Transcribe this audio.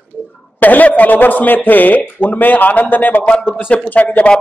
पहले फॉलोवर्स में थे उनमें आनंद ने भगवान बुद्ध से पूछा कि जब आप